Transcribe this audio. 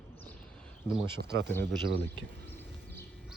Думаю, що втрати не дуже великі.